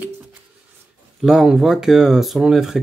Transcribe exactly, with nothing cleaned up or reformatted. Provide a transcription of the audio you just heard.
Là, on voit que selon les fréquences,